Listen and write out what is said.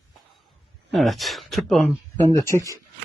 Evet. Tut bakalım. Ben de çek.